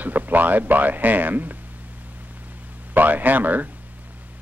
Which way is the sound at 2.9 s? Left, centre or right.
Right.